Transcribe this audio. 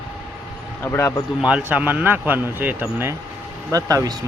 આપણે આ બધું માલ સામાન નાખવાનું છે, તમને બતાવીશ.